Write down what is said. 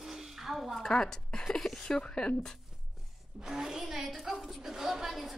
Cut your hand. Дарина, это как у тебя голова не.